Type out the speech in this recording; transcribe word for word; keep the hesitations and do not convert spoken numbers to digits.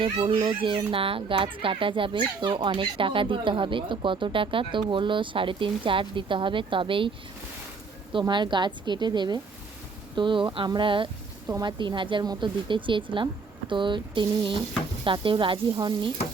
বলল যে না, গাছ কাটা যাবে তো অনেক টাকা দিতে হবে। তো কত টাকা? তো বললো সাড়ে তিন চার দিতে হবে, তবেই তোমার গাছ কেটে দেবে। তো আমরা তোমার তিন হাজার মতো দিতে চেয়েছিলাম, তো তিনি তাতেও রাজি হননি।